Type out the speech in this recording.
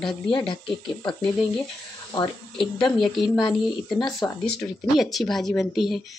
ढक दिया, ढक के पकने देंगे। और एकदम यकीन मानिए इतना स्वादिष्ट और इतनी अच्छी भाजी बनती है।